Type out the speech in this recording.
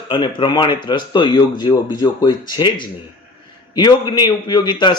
અને પ્રમાણિત રસ્તો યોગ જેવો બીજો કોઈ છે જ નહીં. યોગની ઉપયોગિતા.